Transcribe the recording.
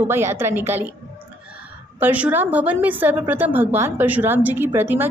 शोभा यात्रा निकाली। परशुराम भवन में सर्वप्रथम भगवान परशुराम जी की प्रतिमा।